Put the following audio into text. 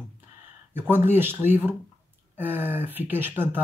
Eu, quando li este livro, fiquei espantado.